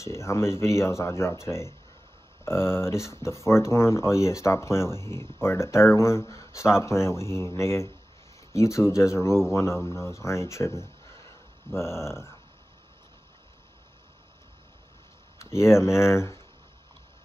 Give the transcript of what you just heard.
Shit, how much videos I dropped today? This the fourth one. Oh yeah, stop playing with him. Or the third one, stop playing with him, nigga. YouTube just removed one of them though, so I ain't tripping. But yeah, man.